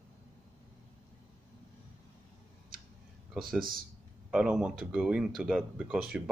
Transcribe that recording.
Because I don't want to go into that because you